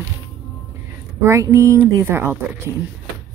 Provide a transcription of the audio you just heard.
Brightening, these are all 13.